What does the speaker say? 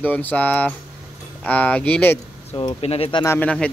Doon sa gilid. So pinalitan namin ng head.